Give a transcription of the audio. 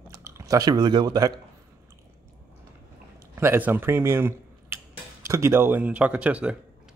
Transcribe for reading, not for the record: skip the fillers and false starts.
It's actually really good. What the heck? That is some premium cookie dough and chocolate chips there.